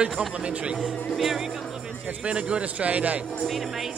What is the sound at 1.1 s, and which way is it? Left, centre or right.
Speech, centre.